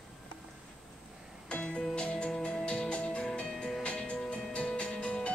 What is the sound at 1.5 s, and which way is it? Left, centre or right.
Music, left.